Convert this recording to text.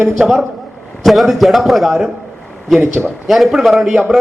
ജനിച്ചവർ, ചിലത് ജഡപ്രകാരം ജനിച്ചവർ. ഞാൻ എപ്പോഴും പറയുന്നത് ഈ.